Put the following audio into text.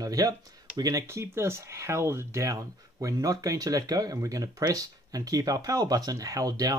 Over here, we're going to keep this held down. We're not going to let go, and we're going to press and keep our power button held down.